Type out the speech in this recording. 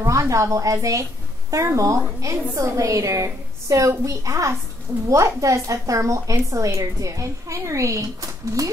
Rondoval as a thermal insulator. So we asked, what does a thermal insulator do? And Henry, you